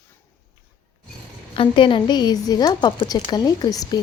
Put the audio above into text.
అంతేనండి, ఈజీగా పప్పు చెక్కల్ని క్రిస్పీ.